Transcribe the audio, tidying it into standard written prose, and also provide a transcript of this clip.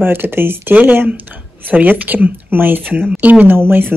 Это изделие советским Мейсоном. Именно у Мейсон.